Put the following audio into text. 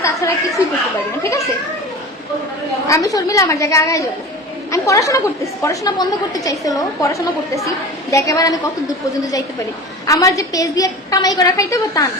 তাছাড়া কিছুই করতে পারি না, ঠিক আছে? আমি শর্মিলা আমার জায়গায় আগায় যাবো। আমি পড়াশোনা করতেছি, পড়াশোনা বন্ধ করতে চাইছিল, পড়াশোনা করতেছি। দেখ এবার আমি কত দূর পর্যন্ত যাইতে পারি। আমার যে পেজ দিয়ে কামাই করা খাইতে হবে তা না।